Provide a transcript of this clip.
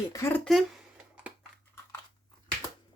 Karty.